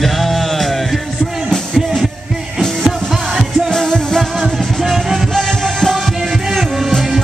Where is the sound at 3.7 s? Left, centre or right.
Centre.